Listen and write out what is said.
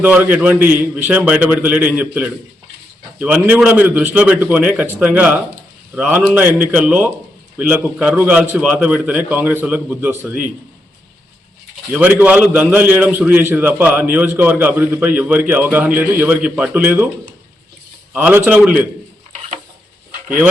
ఇంతవరకు ఎటువంటి విషయం బయట పెడతలేడు, ఏం చెప్తలేడు. ఇవన్నీ కూడా మీరు దృష్టిలో పెట్టుకొని ఖచ్చితంగా రానున్న ఎన్నికల్లో వీళ్లకు కర్రు కాల్చి వాత పెడితేనే కాంగ్రెస్ వాళ్ళకు బుద్ధి వస్తుంది. ఎవరికి వాళ్ళు దందాలు చేయడం షురు చేసారు తప్ప నియోజకవర్గ అభివృద్ధిపై ఎవరికి అవగాహన లేదు, ఎవరికి పట్టు లేదు, ఆలోచన కూడా లేదు. కేవలం.